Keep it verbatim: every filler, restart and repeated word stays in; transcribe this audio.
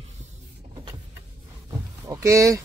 Oke.